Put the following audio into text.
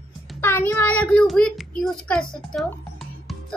पानी वाला ग्लू भी यूज कर सकते हो। तो।